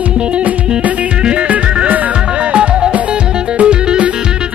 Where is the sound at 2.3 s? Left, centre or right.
Right.